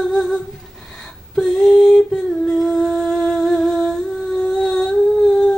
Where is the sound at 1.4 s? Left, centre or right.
Centre.